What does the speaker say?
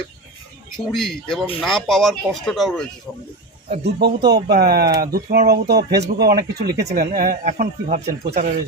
চুরি এবং না পাওয়ার কষ্টটাও রয়েছে সঙ্গে। দুধবাবু তো, দুধকুমার বাবু তো ফেসবুকে অনেক কিছু লিখেছিলেন, এখন কি ভাবছেন প্রচারের?